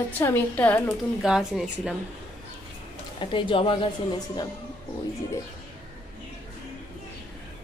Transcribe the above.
আচ্ছা, আমি একটা নতুন গাছ এনেছিলাম, একটা জবা গাছ এনেছিলাম, ওই যে দেখো।